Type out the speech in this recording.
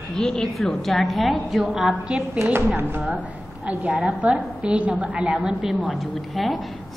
ये एक flow chart है जो आपके पेज नंबर 11 पर, पेज नंबर 11 पे मौजूद है।